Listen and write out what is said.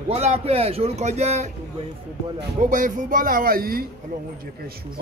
Wọ́n lá pé ẹ̀ ṣorúkọ jẹ́. Gbogbo ẹ̀yin fún bọ́lá. Gbogbo ẹ̀yin fún bọ́lá wa yìí. Ọlọ́run ó jẹ́ kẹ́ ṣe.